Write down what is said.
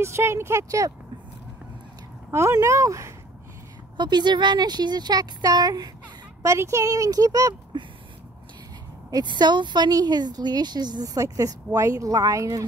He's trying to catch up. Oh no. Hopi's a runner. She's a track star. But he can't even keep up. It's so funny. His leash is just like this white line.